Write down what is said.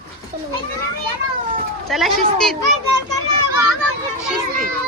चला शिस्तीत शिस्तीत.